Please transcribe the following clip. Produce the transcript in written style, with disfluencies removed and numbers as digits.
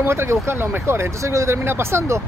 Muestra que buscan los mejores. Entonces lo que termina pasando.